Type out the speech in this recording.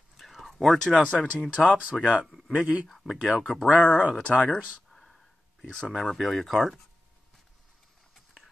More 2017 Topps. We got Miggy, Miguel Cabrera of the Tigers. Piece of memorabilia card.